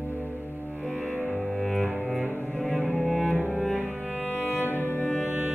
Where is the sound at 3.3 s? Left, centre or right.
Right.